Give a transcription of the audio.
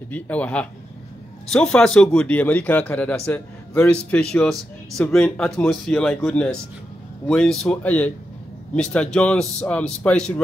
Ebi ɛwɔ ha. So far so good deɛ, madi kan aka dada sɛ very spacious, serene atmosphere. My goodness, wei nso ɛyɛ Mr John's Spicy.